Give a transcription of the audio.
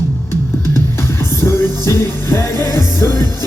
솔직하게.